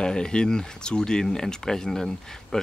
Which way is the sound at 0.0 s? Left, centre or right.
Left.